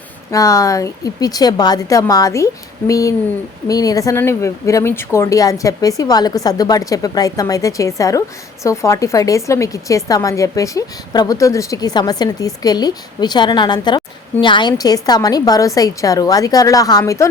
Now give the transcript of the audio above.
ఇప్పించే బాధ్యత మాది, మీ మీ నిరసనని విరమించుకోండి అని చెప్పేసి వాళ్ళకు సర్దుబాటు చెప్పే ప్రయత్నం అయితే చేశారు. సో 45 డేస్లో మీకు ఇచ్చేస్తామని చెప్పేసి ప్రభుత్వం దృష్టికి సమస్యను తీసుకెళ్ళి విచారణ అనంతరం న్యాయం చేస్తామని భరోసా ఇచ్చారు. అధికారుల హామీతో.